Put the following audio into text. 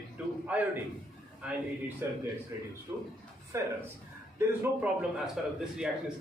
To iodine, and it itself gets reduced to ferrous. There is no problem as far as this reaction is